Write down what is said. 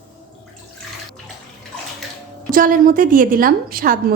জলের মধ্যে দিয়ে দিলাম স্বাদ।